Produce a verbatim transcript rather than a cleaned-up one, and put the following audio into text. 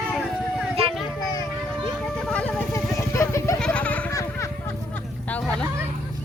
জানি। তাও ভালো।